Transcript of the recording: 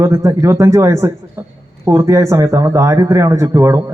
25 വയസ്സ് പൂർത്തിയായ സമയത്താണ്. ദാരിദ്ര്യമാണ് ചുറ്റുപാടും.